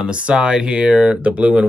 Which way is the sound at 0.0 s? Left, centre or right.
Centre.